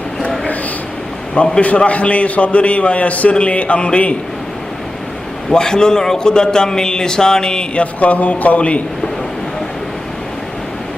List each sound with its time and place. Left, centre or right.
1.6 s a man's voice: left
5.5 s a man's voice: centre
7.9 s a man's voice: left